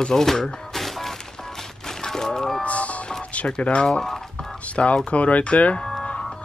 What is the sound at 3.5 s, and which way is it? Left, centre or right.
Speech, left.